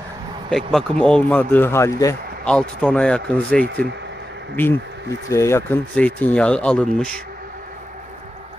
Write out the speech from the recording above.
Pek bakım olmadığı halde 6 tona yakın zeytin, 1000 litreye yakın zeytinyağı alınmış.